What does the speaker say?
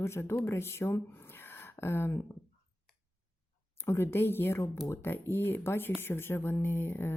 Дуже добре, що у людей є робота. І бачу, що вже вони.